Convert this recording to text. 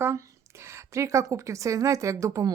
Трійка кубків — це, знаєте, як допомога.